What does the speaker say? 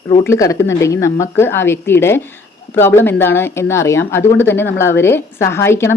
റോട്ടിൽ കിടക്കുന്നുണ്ടെങ്കിൽ നമുക്ക് ആ വ്യക്തിയുടെ പ്രോബ്ലം എന്താണ് എന്ന് അറിയാം. അതുകൊണ്ട് തന്നെ നമ്മൾ അവരെ സഹായിക്കണം.